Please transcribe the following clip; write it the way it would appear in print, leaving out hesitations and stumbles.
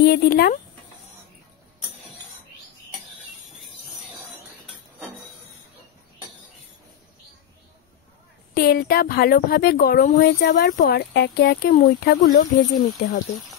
দিয়ে দিলাম। তেলটা ভালোভাবে গরম হয়ে যাওয়ার পর একে একে মুইঠাগুলো ভেজে নিতে হবে।